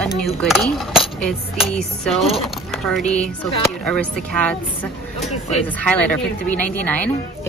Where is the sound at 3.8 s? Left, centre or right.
Centre.